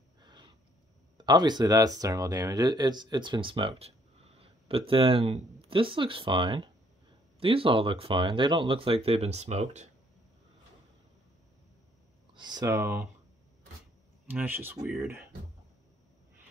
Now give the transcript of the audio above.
Obviously that's thermal damage. It's been smoked. But then this looks fine. These all look fine. They don't look like they've been smoked. So that's just weird.